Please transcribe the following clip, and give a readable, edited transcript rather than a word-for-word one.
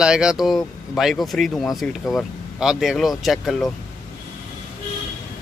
आएगा तो भाई को फ्री दूंगा सीट कवर। आप देख लो, चेक कर लो।